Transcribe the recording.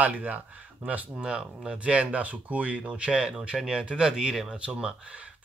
Valida, un'azienda su cui non c'è niente da dire, ma insomma.